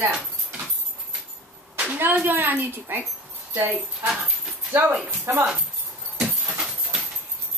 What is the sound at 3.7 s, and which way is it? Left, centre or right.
Speech, centre.